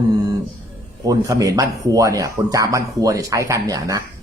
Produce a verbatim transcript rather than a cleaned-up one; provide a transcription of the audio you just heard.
คนเขมรบ้านครัวเนี่ย คนจามบ้านครัวเนี่ยใช้กันเนี่ยนะ